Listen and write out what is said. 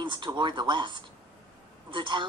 Toward the west. The town.